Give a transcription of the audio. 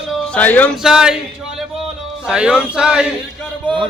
Sai Om Sai. Sai Om Sai.